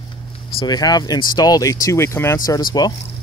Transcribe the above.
So they have installed a two-way command start as well.